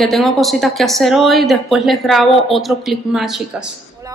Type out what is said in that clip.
Tengo cositas que hacer hoy, después les grabo otro clip más, chicas. Hola,